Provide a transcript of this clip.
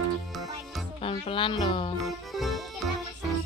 Pelan-pelan loh.